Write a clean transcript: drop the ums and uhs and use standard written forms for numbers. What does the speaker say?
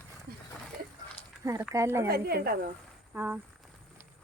മറക്കാറില്ല ഞാൻ. ആ.